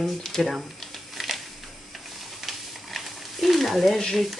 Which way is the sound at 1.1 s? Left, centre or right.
Centre.